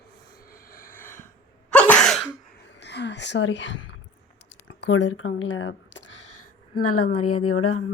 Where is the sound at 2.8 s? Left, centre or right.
Left.